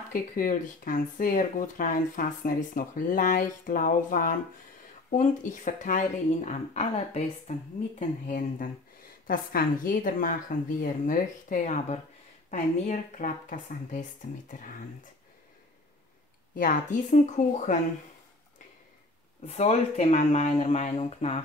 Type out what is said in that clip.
Abgekühlt, ich kann sehr gut reinfassen, er ist noch leicht lauwarm und ich verteile ihn am allerbesten mit den Händen. Das kann jeder machen, wie er möchte, aber bei mir klappt das am besten mit der Hand. Ja, diesen Kuchen sollte man meiner Meinung nach